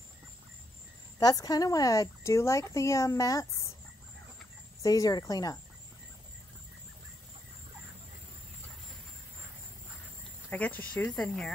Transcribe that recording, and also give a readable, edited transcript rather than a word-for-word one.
That's kind of why I do like the mats. It's easier to clean up. I get your shoes in here.